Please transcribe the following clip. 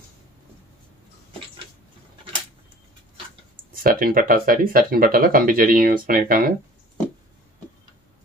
சாட்டின் பட்டா sorry. சாட்டின் பட்டால கம்பி ஜரியும் use பண்ணியிருக்காங்க.